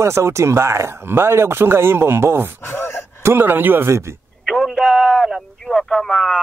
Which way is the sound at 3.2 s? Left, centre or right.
Right.